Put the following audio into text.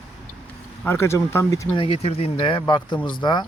Arka camın tam bitimine getirdiğinde baktığımızda.